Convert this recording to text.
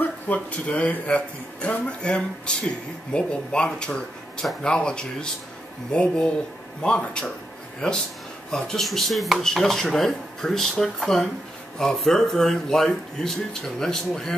Quick look today at the MMT, Mobile Monitor Technologies, mobile monitor, I guess. Just received this yesterday. Pretty slick thing. Very, very light, easy. It's got a nice little handle.